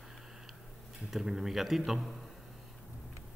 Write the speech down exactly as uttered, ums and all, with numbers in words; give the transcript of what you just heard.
Terminé mi gatito.